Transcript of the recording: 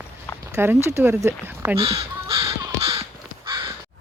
கரைஞ்சிட்டு வருது பனி.